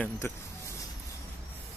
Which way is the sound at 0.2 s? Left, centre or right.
Left.